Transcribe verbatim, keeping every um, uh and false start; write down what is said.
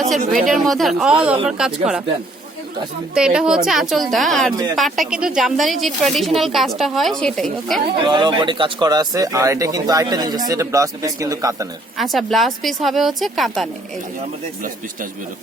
আছে রেডের মধ্যে অল ওভার কাজ করা। তো এটা হচ্ছে আঁচলটা, আর পাটটা কিন্তু জামদানি যে ট্র্যাডিশনাল কাজটা হয় সেটাই। ওকে, অল বডি কাজ করা আছে। আর এটা কিন্তু আরেকটা জিনিস আছে, এটা ব্লাউজ পিস কিন্তু কাতানের। আচ্ছা, ব্লাউজ পিস হবে হচ্ছে কাতানে, এই যে। ব্লাউজ পিসটা আসবে এরকম।